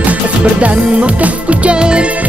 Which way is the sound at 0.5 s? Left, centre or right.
Right.